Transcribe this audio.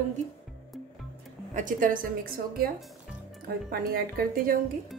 अच्छी तरह से मिक्स हो गया और पानी ऐड करती जाऊंगी।